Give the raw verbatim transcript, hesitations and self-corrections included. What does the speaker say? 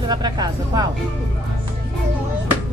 Levar pra casa, qual?